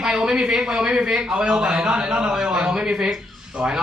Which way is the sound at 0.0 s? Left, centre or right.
Centre.